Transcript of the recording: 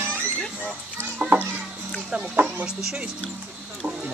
Ну, там у папы, может, еще есть?